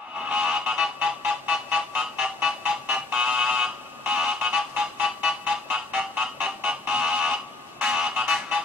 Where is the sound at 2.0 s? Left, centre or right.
Centre.